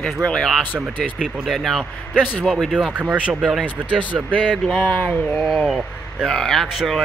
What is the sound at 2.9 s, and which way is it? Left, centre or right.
Speech, centre.